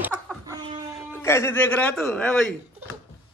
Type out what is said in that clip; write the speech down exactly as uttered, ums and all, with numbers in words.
कैसे देख रहा है तू? है भाई।